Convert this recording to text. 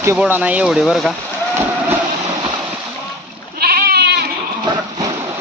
बोडा नाही एवढे बरं का.